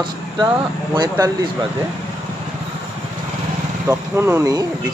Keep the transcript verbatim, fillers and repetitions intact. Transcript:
পাঁচটা পঁয়তাল্লিশ বাজে তখন উনি।